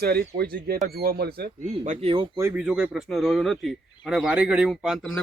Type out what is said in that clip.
કોઈ જગ્યાએ જોવા મળશે, બાકી એવો કોઈ બીજો કોઈ પ્રશ્ન રહ્યો નથી. અને વારે ઘડી હું પાન તમને.